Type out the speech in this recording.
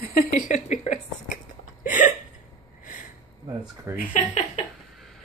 You're gonna be arrested. Goodbye. That's crazy.